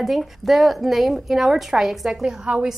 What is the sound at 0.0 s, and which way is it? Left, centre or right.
A woman's voice, centre.